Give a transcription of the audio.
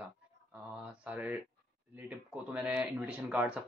सारे रिलेटिव को तो मैंने इनविटेशन कार्ड सब।